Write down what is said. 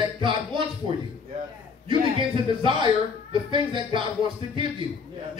That God wants for you. You begin to desire the things that God wants to give you.